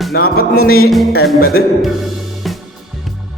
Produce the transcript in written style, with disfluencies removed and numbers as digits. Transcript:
43 80.